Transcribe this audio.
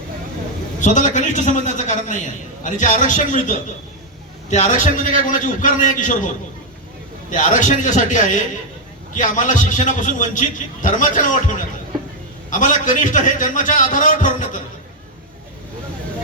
स्वतःला कनिष्ठ समजण्याचं कारण नाही आहे. आणि जे आरक्षण मिळतं ते आरक्षण म्हणजे काय कोणाचे उपकार नाही आहे किशोर भाऊ. ते आरक्षण याच्यासाठी आहे की आम्हाला शिक्षणापासून वंचित धर्माच्या नावावर ठेवण्यात आलं, आम्हाला कनिष्ठ हे जन्माच्या आधारावर ठरवण्यात आलं.